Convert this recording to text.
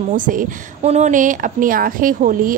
मुंह से उन्होंने अपनी आंखें खोली।